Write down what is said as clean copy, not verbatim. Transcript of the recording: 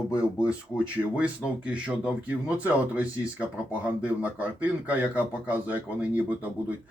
Робив блискучі висновки щодо Авдіївки. Ну, це от російська пропагандивна картинка, яка показує, як вони нібито будуть.